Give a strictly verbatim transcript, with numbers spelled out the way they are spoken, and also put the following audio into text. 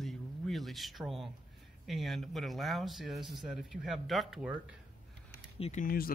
Really strong. And what it allows is, is that if you have ductwork, you can use the